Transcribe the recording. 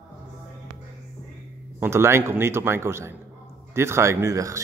Want de lijn komt niet op mijn kozijn. Dit ga ik nu weg.